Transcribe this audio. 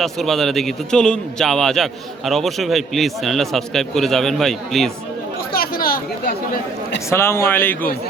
চাঁচকৈড় বাজারে দেখি। তো চলুন যাওয়া যাক। আর অবশ্যই ভাই প্লিজ চ্যানেলটা সাবস্ক্রাইব করে যাবেন ভাই প্লিজ। সালামু আলাইকুম।